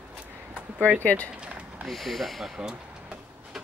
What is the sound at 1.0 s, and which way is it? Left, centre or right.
Speech, left.